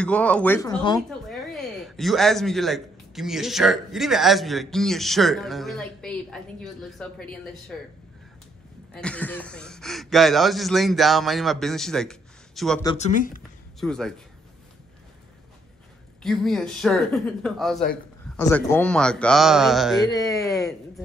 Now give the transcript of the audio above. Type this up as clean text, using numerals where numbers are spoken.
You go away from home. You told me to wear it. You asked me, you're like, give me a shirt. You didn't even ask me. You're like, give me a shirt. No, you were like, babe, I think you would look so pretty in this shirt. And he gave me. Guys, I was just laying down, minding my business. She's like, she walked up to me. She was like, give me a shirt. No. I was like, oh my God. No, I didn't.